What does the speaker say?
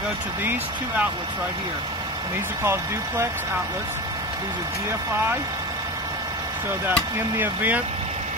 Go to these two outlets right here, and these are called duplex outlets. These are GFI, so that in the event